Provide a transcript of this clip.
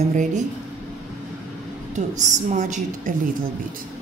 I'm ready to smudge it a little bit.